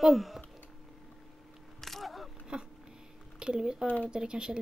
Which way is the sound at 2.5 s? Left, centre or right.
Centre.